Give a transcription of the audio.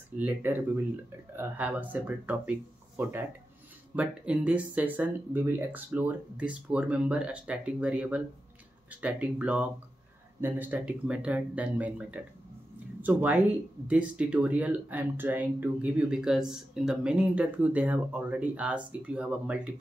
Later we will have a separate topic for that. But in this session we will explore this four member: a static variable, static block, then a static method, then main method. So why this tutorial I am trying to give you, because in the many interview they have already asked if you have a multiple